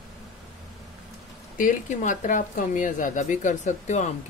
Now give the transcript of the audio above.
तेल की मात्रा आप कम या ज़्यादा भी कर सकते हो, आम की।